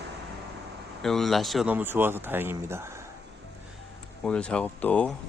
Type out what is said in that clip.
네, 오늘 날씨가 너무 좋아서 다행입니다. 오늘 작업도